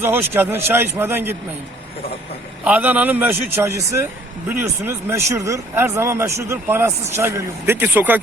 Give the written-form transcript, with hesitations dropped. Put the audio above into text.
Hoş geldiniz. Çay içmeden gitmeyin. Adana'nın meşhur çaycısı biliyorsunuz meşhurdur. Her zaman meşhurdur. Parasız çay veriyor. Peki sokak